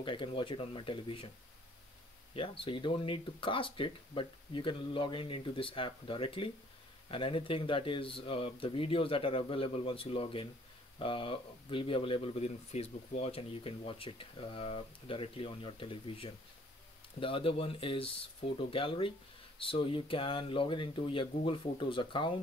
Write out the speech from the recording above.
I can watch it on my television. Yeah, so you don't need to cast it, but you can log in into this app directly, and anything that is the videos that are available once you log in will be available within Facebook Watch, and you can watch it directly on your television. The other one is Photo Gallery. So you can log in into your Google Photos account.